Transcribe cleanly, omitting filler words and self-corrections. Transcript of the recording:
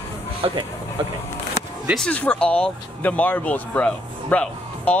Okay, okay. This is for all the marbles, bro. Bro, all